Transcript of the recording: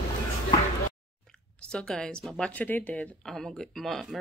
So guys, my battery dead. My